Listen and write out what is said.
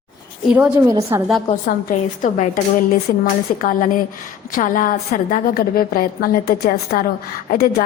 ఈరోజు మీరు సరదా కోసం ప్రేయస్తో బయటకు వెళ్ళి సినిమాలు షికార్లని చాలా సరదాగా గడిపే ప్రయత్నాలు అయితే చేస్తారు. అయితే.